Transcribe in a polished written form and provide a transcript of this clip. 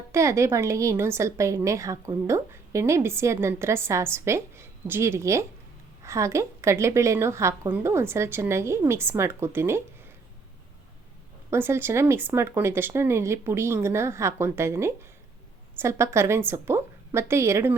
ಮತ್ತು ಅದೇ ಬಾಣಲೆಗೆ ಇನ್ನೊಂದು ಸ್ವಲ್ಪ ಎಣ್ಣೆ ಹಾಕ್ಕೊಂಡು, ಎಣ್ಣೆ ಬಿಸಿಯಾದ ನಂತರ ಸಾಸಿವೆ, ಜೀರಿಗೆ ಹಾಗೆ ಕಡಲೆಬೇಳೆನೂ ಹಾಕ್ಕೊಂಡು ಒಂದು ಸಲ ಚೆನ್ನಾಗಿ ಮಿಕ್ಸ್ ಮಾಡ್ಕೋತೀನಿ. ಒಂದು ಸಲ ಚೆನ್ನಾಗಿ ಮಿಕ್ಸ್ ಮಾಡ್ಕೊಂಡಿದ್ದ ತಕ್ಷಣ ನಾನು ಇಲ್ಲಿ ಪುಡಿ ಹಿಂಗನ್ನ ಹಾಕ್ಕೊತಾ ಇದ್ದೀನಿ. ಸ್ವಲ್ಪ ಕರ್ಬೇವಿನ ಸೊಪ್ಪು ಮತ್ತು 2.